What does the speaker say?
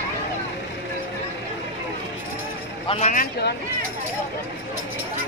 Kon mangan, Don.